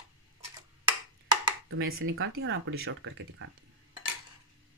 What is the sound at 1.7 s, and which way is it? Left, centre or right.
Speech, right.